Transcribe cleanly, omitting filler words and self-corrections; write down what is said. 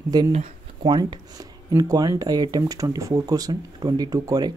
Then quant. In quant I attempt 24 question, 22 correct.